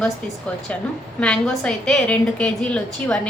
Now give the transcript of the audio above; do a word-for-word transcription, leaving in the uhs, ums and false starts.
Mangoes తీసుకొచ్చాను. Mangoes అయితే రెండు కేజీలు వచ్చి వన్.